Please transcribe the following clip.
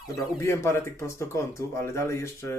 Dobra, ubiłem parę tych prostokątów, ale dalej jeszcze.